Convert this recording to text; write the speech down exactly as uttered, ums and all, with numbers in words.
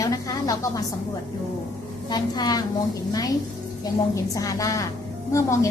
แล้วนะคะ เราก็มาสำรวจดูด้านข้างมองเห็นไหมยังมองเห็นซาฮาราเมื่อมองเห็น